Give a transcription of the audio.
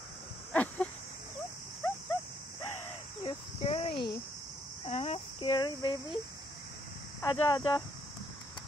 You're scary. Ah, scary baby. आजा आजा।